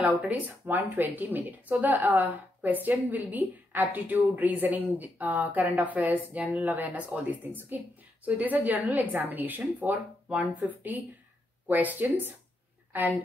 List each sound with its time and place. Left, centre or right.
0.3 s speech: right